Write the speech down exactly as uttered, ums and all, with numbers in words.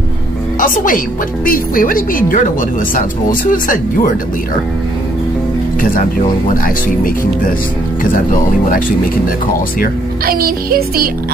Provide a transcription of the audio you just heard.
Also, wait, what do you mean? Wait, what do you mean you're the one who assigns roles? Who said you were the leader? Because I'm the only one actually making this. Because I'm the only one actually making the calls here. I mean, he's the